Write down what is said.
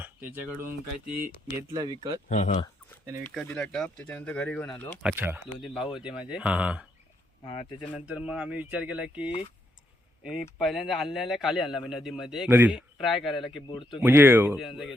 त्याच्याकडून काय ती घेतलं विकत. हां हां त्याने विकत दिला टप, त्याच्यानंतर घरी घेऊन आलो. दोन तीन भाऊ होते माझे. हां हां त्याच्यानंतर मग आम्ही विचार केला की हे पहिल्यांदा आणल्याला खाली आणला म्हणजे नदीमध्ये नदीत. ट्राय करायला की बुडतो की किती अंदाज.